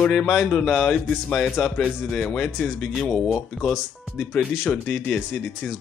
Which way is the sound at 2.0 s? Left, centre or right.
Left.